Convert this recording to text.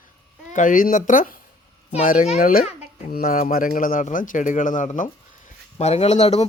കഴിയുന്നത്ര മരങ്ങൾ നടണം, ചെടികൾ നടണം. മരങ്ങൾ നടുമ്പോൾ.